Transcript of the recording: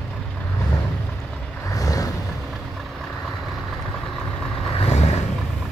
(no speech)